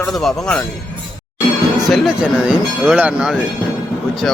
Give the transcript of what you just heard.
தொடர்ந்து பார்ப்போம் காணொலி. செல்வ சன்னதியின் 7ஆம் நாள் உற்சவ.